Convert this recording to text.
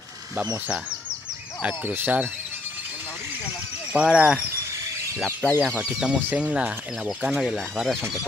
Vamos a cruzar para la playa. Aquí estamos en la bocana de la Barra de Santa.